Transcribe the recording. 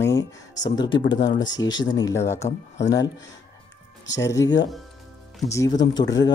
സംതൃപ്തിപ്പെടുത്താനുള്ള ശേഷി തന്നെ ഇല്ലാതാക്കാം. അതിനാൽ ശാരീരിക ജീവിതം തുടരുക.